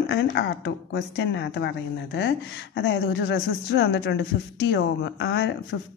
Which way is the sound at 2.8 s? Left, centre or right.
Left.